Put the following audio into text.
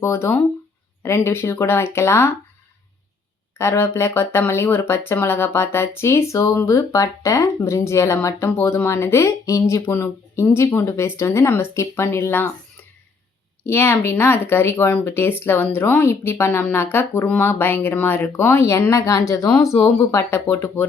போதும். 2 விசில் கூட வைக்கலாம். கருவேப்பிலை, கொத்தமல்லி, ஒரு பச்சை மிளகா பார்த்தாச்சு. சோம்பு, பட்டை, பிரிஞ்சி இலை மட்டும் போதுமானது. இஞ்சி பூண்டு பேஸ்ட் வந்து நம்ம ஸ்கிப் பண்ணிடலாம். ஏன் அப்படின்னா அது கறி குழம்பு டேஸ்ட்டில் வந்துடும். இப்படி பண்ணோம்னாக்கா குருமா பயங்கரமாக இருக்கும். எண்ணெய் காஞ்சதும் சோம்பு பட்டை போட்டு.